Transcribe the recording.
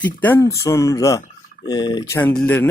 Bittikten sonra kendilerine.